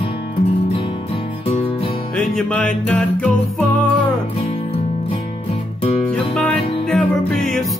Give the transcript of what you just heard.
And you might not go far. You might never be a